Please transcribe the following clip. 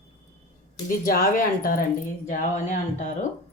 ఇది జావే అంటారండి, జావనే అంటారు.